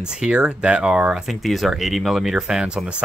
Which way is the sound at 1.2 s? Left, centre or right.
Centre.